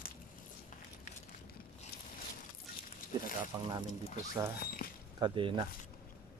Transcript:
Pinagapang namin dito sa kadena.